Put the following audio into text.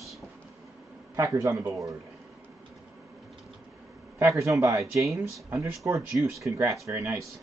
Packers on the board. Packers owned by James underscore Juice. Congrats, very nice.